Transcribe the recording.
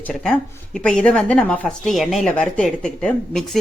வச்சுருக்கேன். இப்போ இதை வந்து நம்ம ஃபஸ்ட்டு எண்ணெயில் வறுத்து எடுத்துக்கிட்டு மிக்சி.